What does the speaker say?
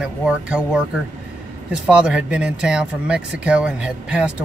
At work, co-worker. His father had been in town from Mexico and had passed